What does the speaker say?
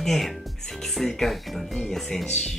ね、積水化学の新谷選手。